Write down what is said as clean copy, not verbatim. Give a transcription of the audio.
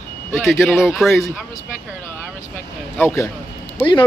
It could get a little crazy. I respect her though. I respect her. Okay. Sure. Well, you know.